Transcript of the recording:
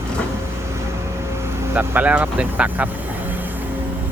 จัดไปแล้วครับหนึ่งตักครับ